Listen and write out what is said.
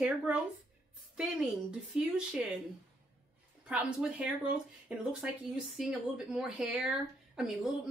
Hair growth, thinning, diffusion, problems with hair growth, and it looks like you're seeing a little bit more hair. I mean, a little